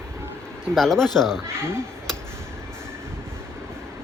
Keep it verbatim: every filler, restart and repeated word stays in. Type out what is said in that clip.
তুমি ভালোবাসো? হুম।